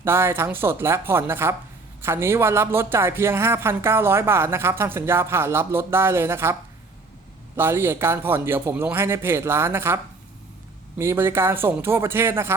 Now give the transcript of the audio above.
ได้ทั้งสดและผ่อนนะครับ คันนี้วันรับรถจ่ายเพียง 5,900 บาทนะครับทำสัญญาผ่านรับรถได้เลยนะครับ รายละเอียดการผ่อนเดี๋ยวผมลงให้ในเพจร้านนะครับ มีบริการส่งทั่วประเทศนะครับ